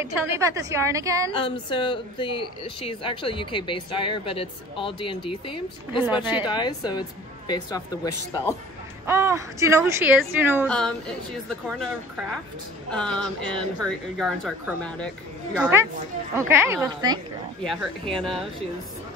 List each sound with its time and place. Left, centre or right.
0.0 s a woman's voice: centre
1.3 s speech: centre
9.0 s a woman's voice: centre
12.9 s a woman's voice: centre
17.6 s speech: centre